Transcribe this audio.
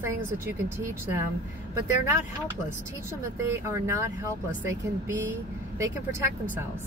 Things that you can teach them, but they're not helpless. Teach them that they are not helpless. They can protect themselves.